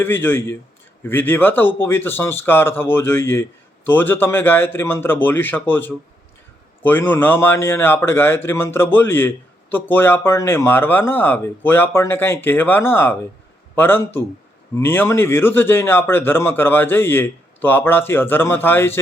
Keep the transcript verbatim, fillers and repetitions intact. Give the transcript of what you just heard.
લેવી જોઈએ. વિધિવત ઉપવીત સંસ્કાર થવો જોઈએ, તો જ તમે ગાયત્રી મંત્ર બોલી શકો છો. કોઈનું ન માની અને આપણે ગાયત્રી મંત્ર બોલીએ તો કોઈ આપણને મારવા ન આવે, કોઈ આપણને કંઈ કહેવા ન આવે, પરંતુ નિયમની વિરુદ્ધ જઈને આપણે ધર્મ કરવા જઈએ તો આપણાથી અધર્મ થાય છે.